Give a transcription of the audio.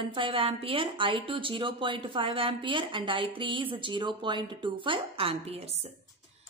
5 ampere, I2 0.5 ampere and I3 is 0.25 amperes.